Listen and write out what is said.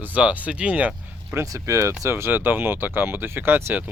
За сидіння. В принципі, це вже давно така модифікація.